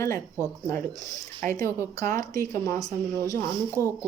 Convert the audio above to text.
లేకపోతున్నాడు. అయితే ఒక కార్తీక మాసం రోజు అనుకోకుండా.